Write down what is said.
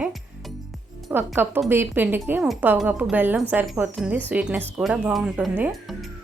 ఒక కప్పు బియ్య పిండికి 3/4 కప్పు బెల్లం సరిపోతుంది. స్వీట్నెస్ కూడా బాగుంటుంది.